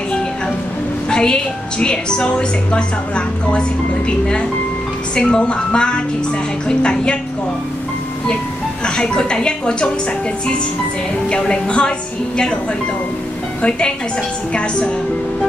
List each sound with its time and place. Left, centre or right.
1.1 s a woman's voice: centre
5.1 s a woman's voice: centre
8.8 s a woman's voice: centre
11.2 s a woman's voice: centre
13.6 s a woman's voice: centre